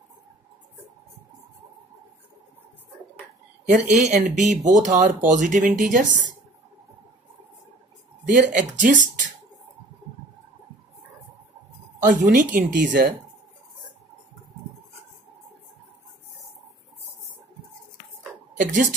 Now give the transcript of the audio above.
Here a and b both are positive integers. There exists a unique integer,